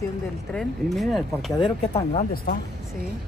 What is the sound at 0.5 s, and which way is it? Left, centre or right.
Speech, centre.